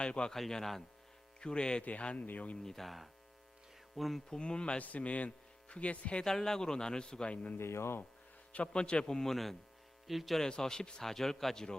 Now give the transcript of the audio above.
관련한 규례에 대한 내용입니다. 오늘 본문 말씀은 크게 세 단락으로 나눌 수가 있는데요. 첫 번째 본문은 1절에서 14절까지로